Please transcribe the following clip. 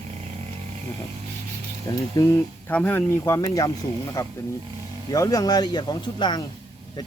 นะครับ จึงทำให้มันมีความแม่นยำสูงนะครับตัวนี้เดี๋ยวเรื่องรายละเอียดของชุดรางจะ